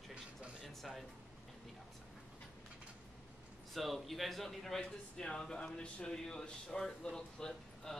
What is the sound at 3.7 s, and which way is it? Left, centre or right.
Speech, centre.